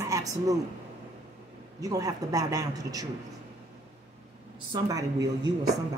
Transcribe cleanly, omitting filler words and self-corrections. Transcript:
Absolute. You're going to have to bow down to the truth. Somebody will, you or somebody.